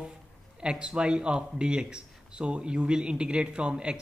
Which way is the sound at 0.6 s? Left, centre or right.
Centre.